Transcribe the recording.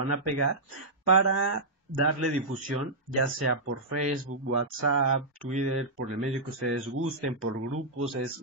Van a pegar para darle difusión, ya sea por Facebook, WhatsApp, Twitter, por el medio que ustedes gusten, por grupos, es